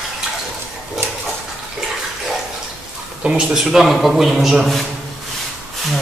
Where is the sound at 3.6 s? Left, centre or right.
Centre.